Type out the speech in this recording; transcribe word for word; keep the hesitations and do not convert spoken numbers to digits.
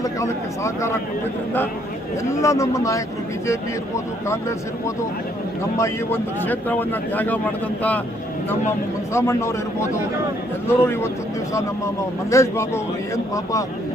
ಕಾಲಕ್ಕೆ ಸಹಕಾರ ಕೊಟ್ಟಿದ್ರಿಂದ ಎಲ್ಲ ನಮ್ಮ ನಾಯಕರು, B J P ಇರ್ಬೋದು, ಕಾಂಗ್ರೆಸ್ ಇರ್ಬೋದು, ನಮ್ಮ ಈ ಒಂದು ಕ್ಷೇತ್ರವನ್ನು ತ್ಯಾಗ ಮಾಡಿದಂಥ ನಮ್ಮ ಮುನ್ಸಾಮಣ್ಣವ್ರು ಇರ್ಬೋದು, ಎಲ್ಲರೂ ಇವತ್ತೊಂದು ದಿವಸ ನಮ್ಮ ಮ- ಮಲ್ಲೇಶ್ ಬಾಬು ಅವರು ಏನು ಪಾಪ.